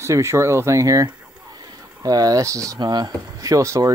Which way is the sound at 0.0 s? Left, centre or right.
Right.